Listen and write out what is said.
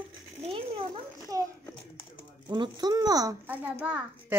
Bilmiyorum ki. Unuttun mu? Araba.